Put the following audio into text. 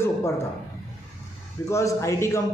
वापरता, because IT.